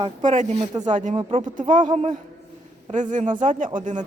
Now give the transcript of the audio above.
Так, передніми та задніми противагами. Резина задня 11.